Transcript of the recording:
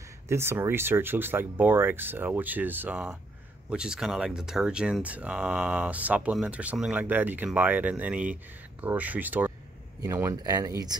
Did some research. Looks like Borax, which is kind of like detergent supplement or something like that. You can buy it in any grocery store. You know, when ant eats.